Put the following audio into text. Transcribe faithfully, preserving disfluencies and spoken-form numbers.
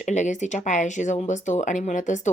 लगेच तिच्या पायाशी जाऊन बसतो आणि म्हणत असतो.